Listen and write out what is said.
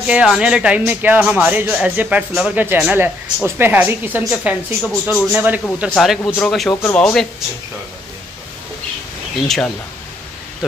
कि आने वाले टाइम में क्या हमारे जो SJ pets lover का चैनल है उस पर हैवी किस्म के फैंसी कबूतर, उड़ने वाले कबूतर, सारे कबूतरों का शौक करवाओगे? इंशाअल्लाह। तो।